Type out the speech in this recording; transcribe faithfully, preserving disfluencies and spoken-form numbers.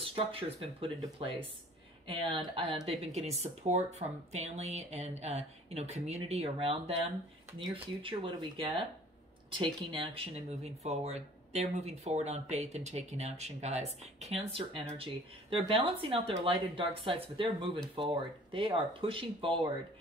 Structure has been put into place, and uh, they've been getting support from family and, uh, you know, community around them. Near future, what do we get? Taking action and moving forward. They're moving forward on faith and taking action, guys. Cancer energy. They're balancing out their light and dark sides, but they're moving forward. They are pushing forward.